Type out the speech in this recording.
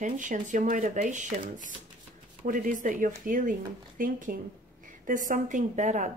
Intentions, your motivations, what it is that you're feeling, thinking. There's something better.